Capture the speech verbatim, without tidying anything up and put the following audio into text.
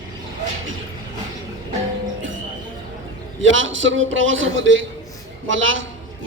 या सर्व प्रवासामध्ये मला.